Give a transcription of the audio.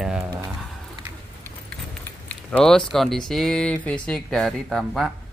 Ya. Terus kondisi fisik dari tampak.